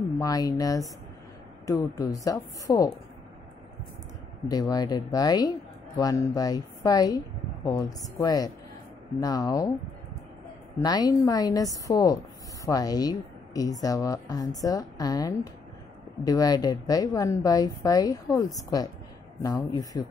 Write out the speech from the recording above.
Minus 2 to the 4 divided by 1 by 5 whole square. Now 9 minus 4, 5 is our answer, and divided by 1 by 5 whole square. Now if you